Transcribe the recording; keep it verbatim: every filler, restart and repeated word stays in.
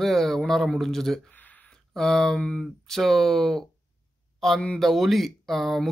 உணர முடிஞ்சுது. ஸோ அந்த ஒலி.